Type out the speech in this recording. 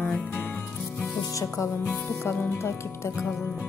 Hoşça kalın, mutlu kalın, takipte kalın.